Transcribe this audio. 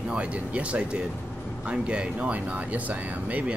No, I didn't. Yes, I did. I'm gay. No, I'm not. Yes, I am. Maybe.